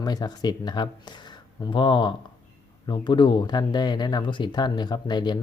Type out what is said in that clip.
ไม่ศักดิ์สิทธิ์นะครับ หลวงพ่อ หลวงปู่ดูท่านได้แนะนำลูกศิษย์ท่านนะครับในเหรียญ